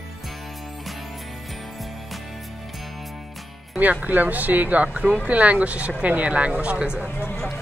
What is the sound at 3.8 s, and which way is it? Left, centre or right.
Speech, right.